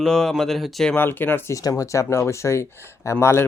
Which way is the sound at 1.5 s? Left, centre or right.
Left.